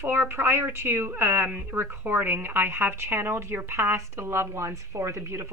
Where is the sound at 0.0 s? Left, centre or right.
Right.